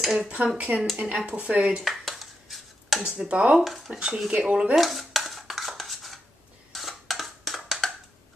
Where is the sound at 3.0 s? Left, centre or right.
Centre.